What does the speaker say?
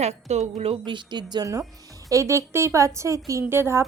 রাখতো ওগুলো বৃষ্টির জন্য। এই দেখতেই পাচ্ছ এই তিনটে ধাপ।